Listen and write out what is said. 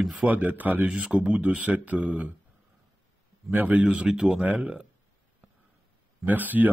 Une fois d'être allé jusqu'au bout de cette merveilleuse ritournelle. Merci.